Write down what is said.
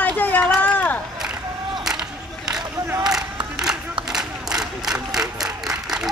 就有了。